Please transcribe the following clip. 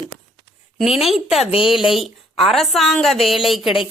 நினைத்த வேலை, அரசாங்க வேலை கிடைக்க.